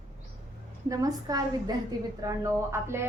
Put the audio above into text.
नमस्कार विद्यार्थी मित्रांनो, आपल्या.